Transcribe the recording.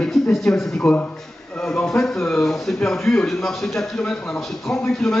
Les petites bestioles, c'était quoi? En fait, on s'est perdu, au lieu de marcher 4 km, on a marché 32 km.